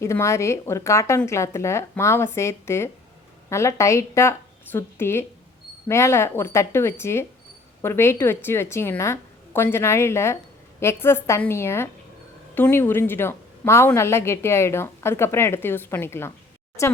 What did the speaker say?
இது மாதிரி ஒரு காட்டன் கிளாத்தில் மாவை சேர்த்து நல்லா டைட்டாக சுற்றி மேலே ஒரு தட்டு வச்சு ஒரு வெயிட்டு வச்சு வச்சிங்கன்னா கொஞ்ச நாழியில் எக்ஸஸ் தண்ணியை துணி உறிஞ்சிடும், மாவு நல்லா கெட்டியாகிடும். அதுக்கப்புறம் எடுத்து யூஸ் பண்ணிக்கலாம். அரைச்ச.